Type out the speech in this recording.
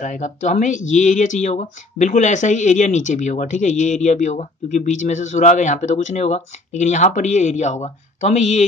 आएगा। तो हमें ये एरिया चाहिए होगा, बिल्कुल ऐसा ही एरिया नीचे भी होगा, ठीक है, ये एरिया भी होगा क्योंकि बीच में से सुराग है, यहाँ पे तो कुछ नहीं होगा, लेकिन यहाँ पर ये एरिया होगा। तो हमें ये